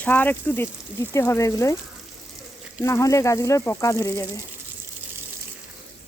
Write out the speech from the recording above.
সার একটু দিতে হবে এগুলোয়, না হলে গাছগুলোর পোকা ধরে যাবে।